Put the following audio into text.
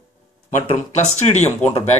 மற்றும் கிளஸ்ட்ரீடியம் போன்ற.